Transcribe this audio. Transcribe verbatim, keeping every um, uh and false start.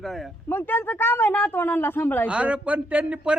मग त्यांचं काम आहे नातवंडांना सांभाळायचं. अरे पण त्यांनी.